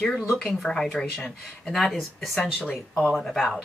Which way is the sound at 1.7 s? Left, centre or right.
Centre.